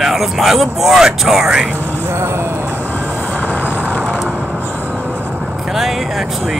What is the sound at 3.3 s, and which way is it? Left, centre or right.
Vehicle, left.